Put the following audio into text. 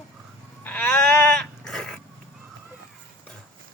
Ah!